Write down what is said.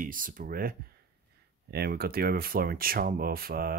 Super rare. And we've got the Overflowing Charm of